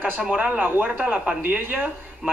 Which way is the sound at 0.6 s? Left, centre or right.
Right.